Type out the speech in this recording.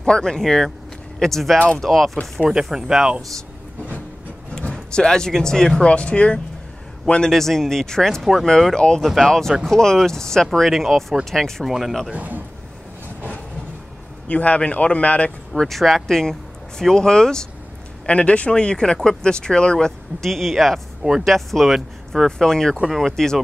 Compartment here, it's valved off with 4 different valves. So as you can see across here, when it is in the transport mode, all of the valves are closed, separating all 4 tanks from one another. You have an automatic retracting fuel hose, and additionally, you can equip this trailer with DEF, or DEF fluid, for filling your equipment with diesel.